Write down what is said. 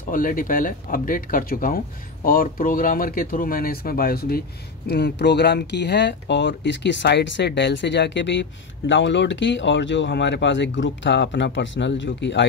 Already पहले update कर चुका हूँ और प्रोग्रामर के थ्रू मैंने इसमें बायोस भी प्रोग्राम की है और इसकी साइट से डेल से जाके भी डाउनलोड की। और जो हमारे पास एक ग्रुप था अपना पर्सनल जो कि